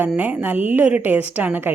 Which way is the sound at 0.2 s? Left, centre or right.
Right.